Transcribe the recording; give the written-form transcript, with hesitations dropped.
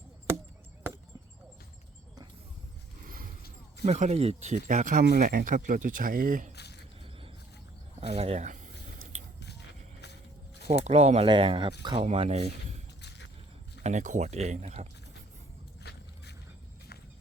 ไม่ค่อยได้ฉีดยาฆ่าแมลงครับ เราจะใช้ อะไรอ่ะ พวกล่อแมลงครับ เข้ามาในขวดเองนะครับ